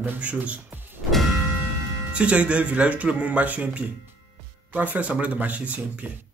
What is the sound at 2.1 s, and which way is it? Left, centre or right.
Speech, centre.